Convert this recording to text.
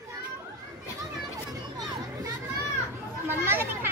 मम्मा।